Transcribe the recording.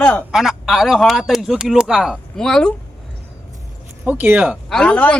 અને આરે 350 કિલો કા. હું આલુ? હું કે? આલુ.